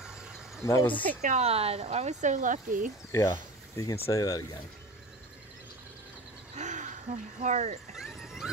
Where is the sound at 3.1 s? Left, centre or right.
Left.